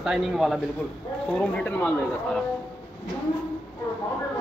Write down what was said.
Shining वाला बिल्कुल showroom return माल रहेगा सारा।